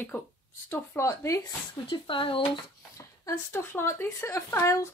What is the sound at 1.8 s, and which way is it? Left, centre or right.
Speech, left.